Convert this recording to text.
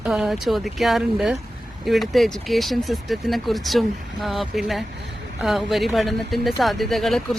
ചോദിക്കാറുണ്ട് ഇവിടുത്തെ എഡ്യൂക്കേഷൻ സിസ്റ്റത്തിനെ കുറിച്ചും പിന്നെ ഉപരിപഠനത്തിന്റെ സാധ്യതകളെ.